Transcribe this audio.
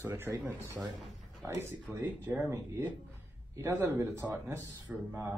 Sort of treatment. So basically, Jeremy here, he does have a bit of tightness from